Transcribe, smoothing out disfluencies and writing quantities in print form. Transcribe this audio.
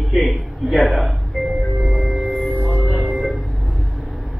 King together.